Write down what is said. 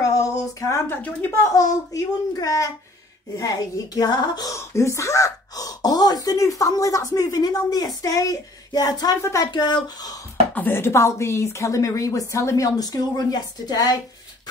Rose, calm down. Do you want your bottle? Are you hungry? There you go. Who's that? Oh, it's the new family that's moving in on the estate. Yeah, time for bed, girl. I've heard about these. Kelly Marie was telling me on the school run yesterday.